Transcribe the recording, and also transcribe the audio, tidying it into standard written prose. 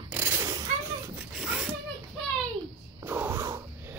I'm in a cage.